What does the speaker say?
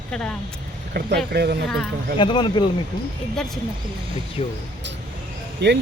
ఇక్కడ ఇక్కడ ఏదన్నా కొంచెం హెల్ప్. ఎంతమంది పిల్లలు మీకు? ఇద్దరు చిన్న పిల్లలు. అయ్యో. ఏం?